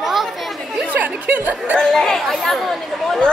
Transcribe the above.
You trying to kill her? Hey, are y'all going in the morning?